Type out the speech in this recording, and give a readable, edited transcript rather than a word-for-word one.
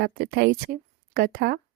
પ્રાપ્ત થાય છે. કથા.